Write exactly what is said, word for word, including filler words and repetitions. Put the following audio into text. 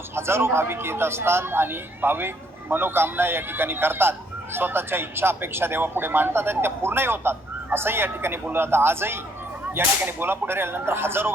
हजारो भाविक येत असतात आणि भाविक मनोकामना या ठिकाणी करतात, स्वतःच्या इच्छा अपेक्षा देवापुढे मांडतात आणि त्या पूर्णही होतात, असंही या ठिकाणी बोललं जातं. आजही या ठिकाणी बोला पुढे आल्यानंतर हजारो.